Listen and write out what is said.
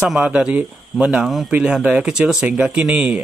Samar dari menang pilihan raya kecil sehingga kini.